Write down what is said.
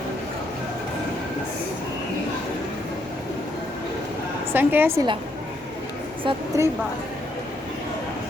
Saan kaya sila? Sa 3 ba?